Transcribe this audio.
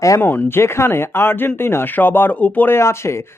এমন যেখানে আর্জেন্টিনা সবার উপরে আছে।